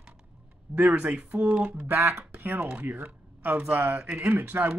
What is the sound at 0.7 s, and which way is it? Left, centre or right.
Speech, right.